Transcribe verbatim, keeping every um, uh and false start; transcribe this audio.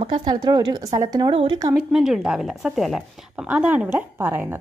നമുക്ക് ആ സ്ഥലത്തോട് ഒരു സ്ഥലത്തിനോട് ഒരു കമ്മിറ്റ്മെൻറ്റും ഉണ്ടാവില്ല, സത്യമല്ലേ? അപ്പം അതാണിവിടെ പറയുന്നത്.